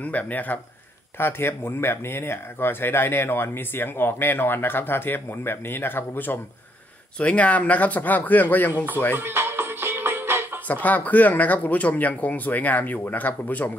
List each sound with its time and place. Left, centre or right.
0.0 s speech: left
7.2 s speech: centre
9.1 s music: right
10.7 s speech: left